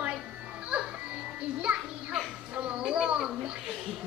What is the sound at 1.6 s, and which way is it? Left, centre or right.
Children playing, right.